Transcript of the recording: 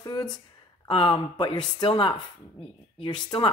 Foods, but you're still not